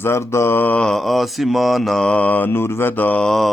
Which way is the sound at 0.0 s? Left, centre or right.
Left.